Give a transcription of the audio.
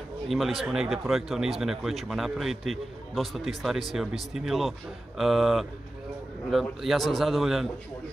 Imali smo negde projektovne izmene koje ćemo napraviti, dosta tih stvari se je obistinilo. Ja sam zadovoljan.